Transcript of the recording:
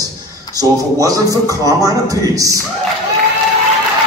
So if it wasn't for Carmine Appice.